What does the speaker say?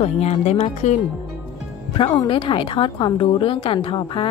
วยงามได้มากขึ้น พระองค์ได้ถ่ายทอดความรู้เรื่องการทอผ้า